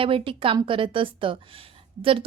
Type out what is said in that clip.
Diabetic काम करत असतं. जर.